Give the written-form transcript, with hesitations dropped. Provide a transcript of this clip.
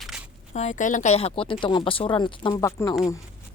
Ay, kailan kaya hakutin itong basura na tatambak na oh.